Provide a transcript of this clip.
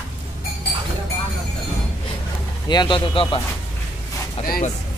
ಏನಂತ ತಿಳ್ಕೊಪ್ಪ.